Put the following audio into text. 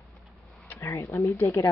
All right, let me dig it